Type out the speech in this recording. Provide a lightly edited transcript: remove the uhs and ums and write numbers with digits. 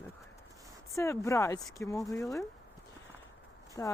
Це братські могили. Так.